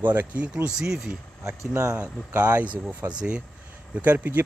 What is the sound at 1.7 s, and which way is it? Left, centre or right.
Speech, right.